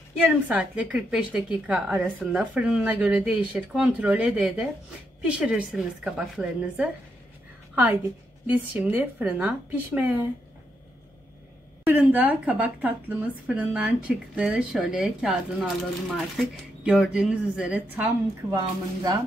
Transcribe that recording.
Yarım saatle 45 dakika arasında fırınına göre değişir. Kontrol ede ede pişirirsiniz kabaklarınızı. Haydi biz şimdi fırına pişmeye. Fırında kabak tatlımız fırından çıktı. Şöyle kağıdını alalım artık. Gördüğünüz üzere tam kıvamında.